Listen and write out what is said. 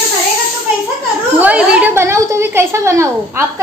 करेगा तो कैसा करूँ? वही वीडियो बनाऊँ तो भी कैसा बनाऊँ आपका?